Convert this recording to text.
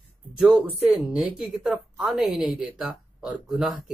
जो उसे नेकी की तरफ आने ही नहीं देता और गुनाह के।